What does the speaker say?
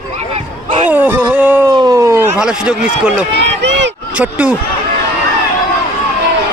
ও হো, ভালো সুযোগ মিস করলো ছোট্টু।